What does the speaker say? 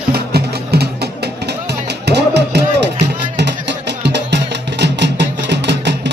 बहुत अच्छे।